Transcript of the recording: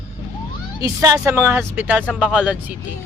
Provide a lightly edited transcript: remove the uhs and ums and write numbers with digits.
Isa sa mga hospital sa Bacolod City.